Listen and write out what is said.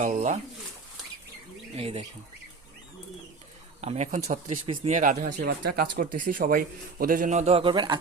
আল্লাহ, এই দেখেন আমি এখন 36 পিস নিয়ে রাজহাঁসের বাচ্চা কাজ করতেছি। সবাই ওদের জন্য দোয়া করবেন।